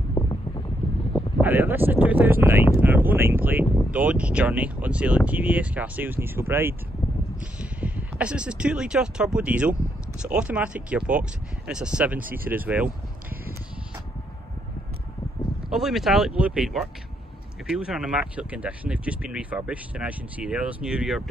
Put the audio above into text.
Hi there, this is a 2009 and an 09 plate Dodge Journey on sale at TVS Car Sales in East Kilbride. This is a 2 litre turbo diesel, it's an automatic gearbox and it's a 7-seater as well. Lovely metallic blue paintwork. The wheels are in immaculate condition, they've just been refurbished, and as you can see there, there's new rear